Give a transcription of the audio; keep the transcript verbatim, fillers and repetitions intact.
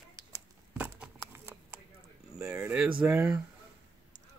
There it is there.